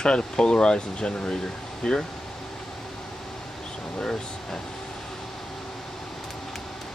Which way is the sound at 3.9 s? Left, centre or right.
Centre.